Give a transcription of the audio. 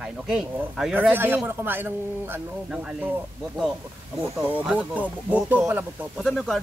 Okay, are you ready? Kasi ayaw ko na kumain ng ano, buto. Ng alin? Buto. Buto. Buto. Buto pala, buto. O sabi ko,